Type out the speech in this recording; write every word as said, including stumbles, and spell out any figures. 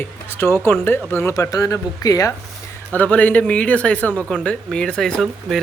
സ്റ്റോക്കുണ്ട്. അപ്പോൾ നിങ്ങൾ പെട്ടെന്ന് തന്നെ ബുക്ക് ചെയ്യുക. അതേപോലെ ഇതിന്റെ മീഡിയം സൈസ് നമുക്കുണ്ട്. മീഡിയം സൈസും.